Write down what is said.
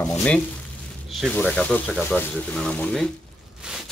Αναμονή. Σίγουρα 100% άξιζε την αναμονή.